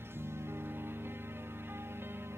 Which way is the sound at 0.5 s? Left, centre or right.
Right.